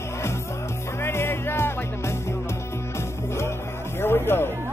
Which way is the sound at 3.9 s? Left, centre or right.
Left.